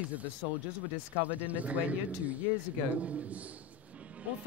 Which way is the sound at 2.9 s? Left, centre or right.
Right.